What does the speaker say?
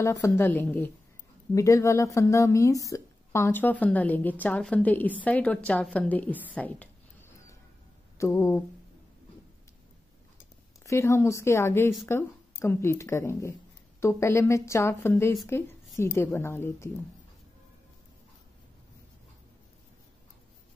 वाला फंदा लेंगे, मिडल वाला फंदा मीन्स पांचवा फंदा लेंगे, चार फंदे इस साइड और चार फंदे इस साइड। तो फिर हम उसके आगे इसका कंप्लीट करेंगे। तो पहले मैं चार फंदे इसके सीधे बना लेती हूँ।